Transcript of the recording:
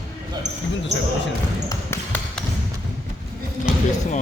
이분도 잘 모르시는 분이에요. 게스트.